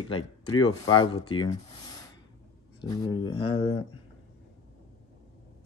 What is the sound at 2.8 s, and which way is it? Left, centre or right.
Speech, centre.